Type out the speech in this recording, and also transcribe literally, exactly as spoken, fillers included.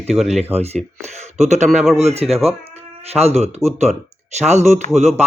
করে লেখা হয়েছে। তো উত্তরটা আমরা আবার বলেছি, দেখো শালদূত। উত্তর, শালদূত হলো।